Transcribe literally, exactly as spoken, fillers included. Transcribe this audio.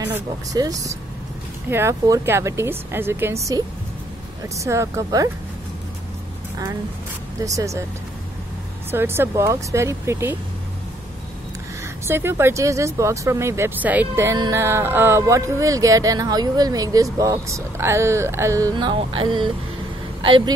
Kind of boxes. Here are four cavities, as you can see. It's a cover and this is it. So it's a box, very pretty. So if you purchase this box from my website, then uh, uh, what you will get and how you will make this box, I'll I'll now I'll I'll brief.